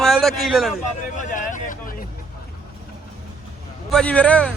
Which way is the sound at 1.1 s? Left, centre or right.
Left.